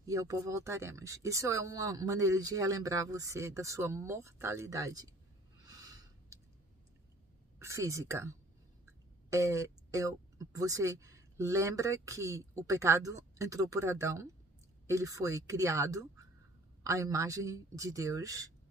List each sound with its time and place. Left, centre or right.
0.0 s speech: centre
5.7 s a sound: centre
7.5 s speech: centre